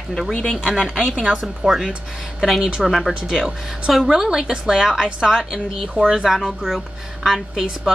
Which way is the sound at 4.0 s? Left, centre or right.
Centre.